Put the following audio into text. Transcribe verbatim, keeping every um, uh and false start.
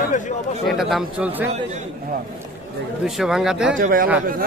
এটা দাম চলছে দুইশো ভাঙ্গাতে। আচ্ছা ভাই, আল্লাহ হাফেজ।